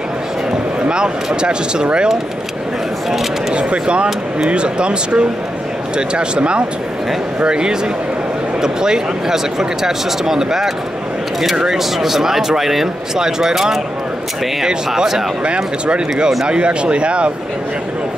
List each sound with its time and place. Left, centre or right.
0.5 s speech: right
3.5 s speech: right
12.0 s speech: centre
13.2 s speech: centre
15.4 s speech: right